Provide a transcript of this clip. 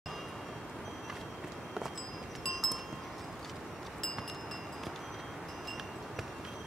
(no speech)